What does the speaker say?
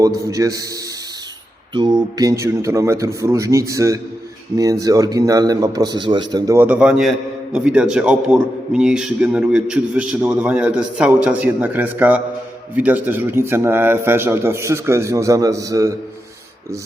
25 Nm różnicy między oryginalnym a Process Westem. Doładowanie, no widać, że opór mniejszy generuje ciut wyższe doładowanie, ale to jest cały czas jedna kreska. Widać też różnicę na EFR-ze, ale to wszystko jest związane z